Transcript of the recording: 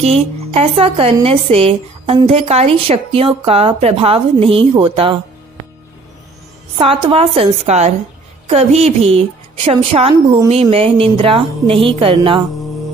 कि ऐसा करने से अंधकारी शक्तियों का प्रभाव नहीं होता। सातवां संस्कार, कभी भी शमशान भूमि में निंद्रा नहीं करना।